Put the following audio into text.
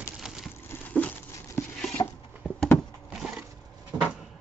(no speech)